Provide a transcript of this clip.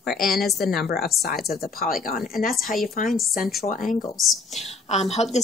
where n is the number of sides of the polygon. And that's how you find central angles. Hope this